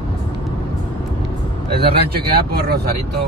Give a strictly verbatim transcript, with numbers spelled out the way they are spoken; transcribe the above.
Ese rancho queda por Rosarito.